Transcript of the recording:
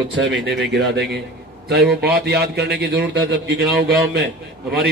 6 महीने में गिरा देंगे। चाहे वो बात याद करने की जरूरत है, जब गिगनाऊ गांव में हमारी।